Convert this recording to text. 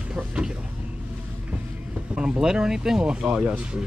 Perfect, kiddo. Want them bled or anything? Or? Oh, yes, please.